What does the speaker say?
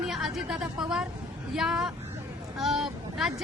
अजितदादा पवार या राज्य.